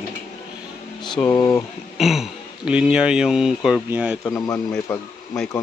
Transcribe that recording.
So linear yung curve niya. Ito naman may.